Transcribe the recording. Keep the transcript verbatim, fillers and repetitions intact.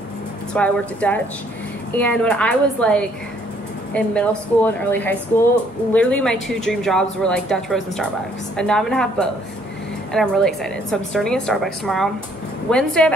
That's why I worked at Dutch. And when I was like in middle school and early high school, literally my two dream jobs were like Dutch Bros and Starbucks. And now I'm gonna have both. And I'm really excited. So I'm starting at Starbucks tomorrow. Wednesday, I have